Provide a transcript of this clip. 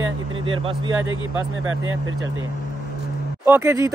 इतनी देर बस भी आ जाएगी, बस में बैठते हैं फिर चलते हैं। ओके जी।